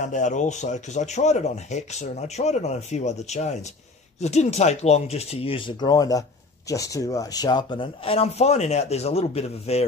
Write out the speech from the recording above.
Out also, because I tried it on Hexa and I tried it on a few other chains. It didn't take long just to use the grinder just to sharpen it, and I'm finding out there's a little bit of a